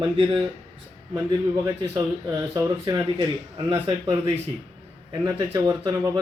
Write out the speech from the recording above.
मंदिर विभागाचे संरक्षण अधिकारी अण्णासाहेब परदेशी यांना त्याच्या वर्तनाबाबत.